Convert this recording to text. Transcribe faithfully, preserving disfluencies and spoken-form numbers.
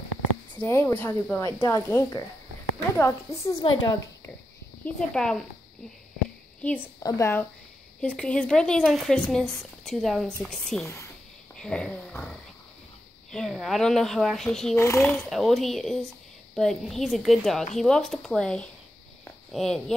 Today we're talking about my dog Anchor. My dog, this is my dog Anchor. He's about, he's about, his his birthday is on Christmas two thousand sixteen. I don't know how actually he old is, how old he is, but he's a good dog. He loves to play, and yeah.